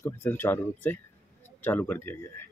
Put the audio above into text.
को फिर से सुचारू रूप से चालू कर दिया गया है।